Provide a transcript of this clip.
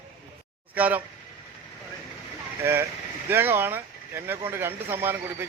നമസ്കാരം. ഇദ്ദേഹമാണ് എന്നെ കൊണ്ട് 2 സമ്മാനം.